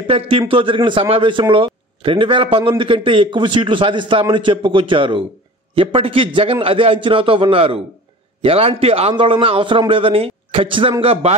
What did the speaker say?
ఐప్యాక్ టీంతో జరిగిన సమావేశంలో 2019 కంటే ఎక్కువ సీట్లు సాధిస్తామని చెప్పుకొచ్చారు. ఇప్పటికీ జగన్ అదే అంచనాతో ఉన్నారు. ఎలాంటి ఆందోళన అవసరం లేదని, ఖచ్చితంగా.